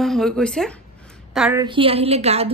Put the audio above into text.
হৈ গৈছে। তাৰ সি আহিলে গা।